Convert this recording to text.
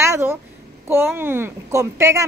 Con pegamento.